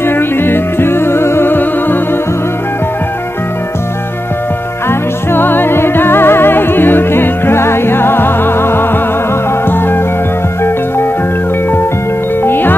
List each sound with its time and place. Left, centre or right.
0.0 s music: left
4.8 s music: left
12.4 s music: left